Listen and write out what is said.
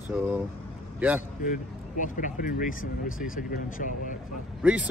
So, yeah. Good. What's been happening recently? Obviously, you said you've been in short work. So.